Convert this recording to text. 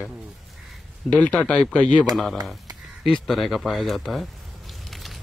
Delta type का ये बना रहा है, इस तरह का पाया जाता है।